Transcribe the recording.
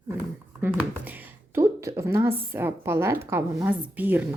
Тут в нас палетка, вона збірна.